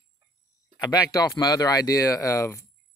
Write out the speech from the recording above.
I backed off my other idea of